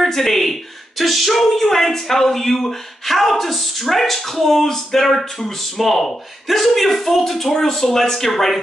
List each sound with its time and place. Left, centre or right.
0.0 s speech: centre